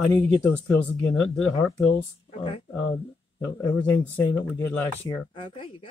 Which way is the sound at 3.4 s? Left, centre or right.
Centre.